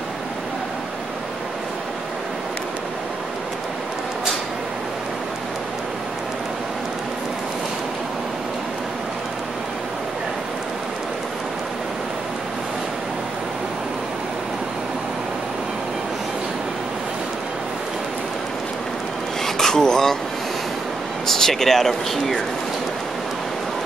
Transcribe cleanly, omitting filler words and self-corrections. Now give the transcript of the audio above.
Cool, huh? Let's check it out over here.